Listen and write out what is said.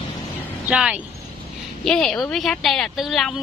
Rồi, giới thiệu với quý khách đây là Tư Long.